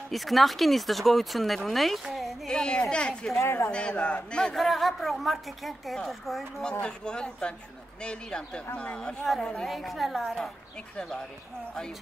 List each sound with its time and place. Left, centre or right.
0.1 s speech: centre
2.5 s speech: centre
3.3 s a woman's voice: left
3.7 s speech: centre
4.6 s speech: centre
6.7 s speech: centre
9.7 s speech: centre